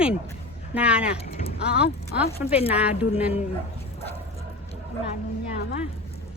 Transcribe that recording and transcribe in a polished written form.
นาน่ะ เอา มันเป็นนาดุนนั่น นาดุนหญ้ามา